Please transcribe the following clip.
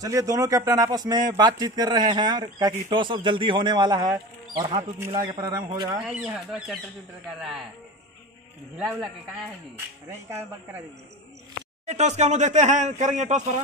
चलिए दोनों कैप्टन आपस में बातचीत कर रहे हैं क्या कि टॉस अब जल्दी होने वाला है और हाथ उथ मिला के प्रारंभ हो रहा है। ये तो चटर चुटर कर रहा है, हिला उला के कहाँ है जी? अरे क्या बात करा दीजिए। टॉस क्या हम लोग देखते हैं, करेंगे टॉस पर।